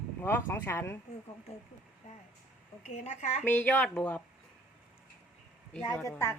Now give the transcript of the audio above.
หมอของฉัน เออของเธอพูดได้ โอเคนะคะ มียอดบวบ ยายจะตัก